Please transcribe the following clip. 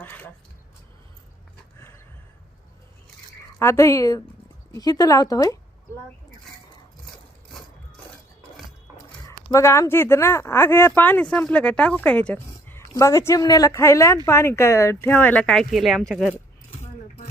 आता हिथं लावतो होय. बघा आमच्या इथं ना, अगं हे पाणी संपलं काय? टाकू का ह्याच्यात? बघा चिमण्याला खायला आणि पाणी ठेवायला काय केलंय आमच्या घर.